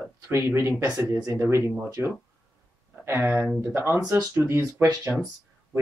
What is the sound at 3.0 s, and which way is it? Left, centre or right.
Speech, right.